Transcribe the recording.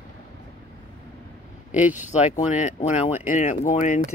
It's just like when I ended up going into